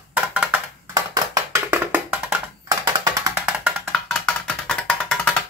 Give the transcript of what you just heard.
(no speech)